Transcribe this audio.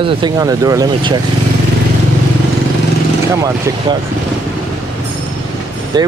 There's a thing on the door. Let me check. Come on, TikTok. They